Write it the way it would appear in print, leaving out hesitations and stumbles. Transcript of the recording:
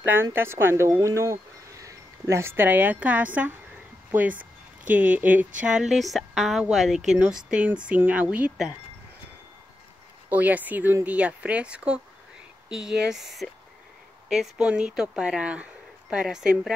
Plantas cuando uno las trae a casa, pues que echarles agua, de que no estén sin agüita. Hoy ha sido un día fresco y es bonito para sembrar.